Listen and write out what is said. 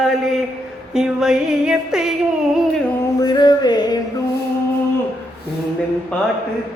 இவ்வையத்தையும் பெற வேண்டும். இந்த பாட்டு.